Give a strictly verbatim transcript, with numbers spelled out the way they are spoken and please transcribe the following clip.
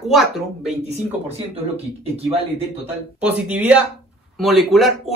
cuatro, veinticinco por ciento es lo que equivale del total. Positividad molecular.